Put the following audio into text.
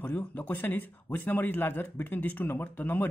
For you, the question is, which number is larger between these two numbers? The number